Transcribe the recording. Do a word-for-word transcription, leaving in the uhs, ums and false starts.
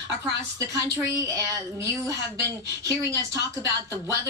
Across the country, uh, you have been hearing us talk about the weather.